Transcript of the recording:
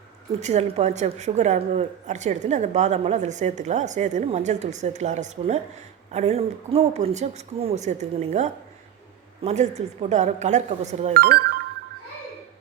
Mixie ஜாரில் sugar அரைச்சி எடுத்துன்னு அந்த பாதாமெல்லாம் அதில் சேர்த்துக்கலாம். சேர்த்துக்கின்னு மஞ்சள் தூள் சேர்த்துக்கலாம் அரை ஸ்பூனு. அப்படி நம்ம குங்குமப்பூ இருந்துச்சுன்னா குங்குமப்பூ சேர்த்துக்கோங்க. நீங்கள் மஞ்சள் தூள் போட்டு கலர் கொசரம் தான் இது.